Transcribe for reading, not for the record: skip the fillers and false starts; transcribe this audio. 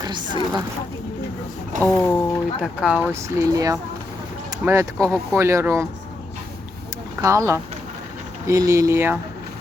Красива. Ой, така ось лілія. У мене такого кольору кала і лілія.